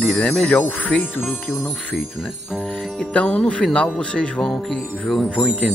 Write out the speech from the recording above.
É melhor o feito do que o não feito, né? Então, no final, vocês vão entender.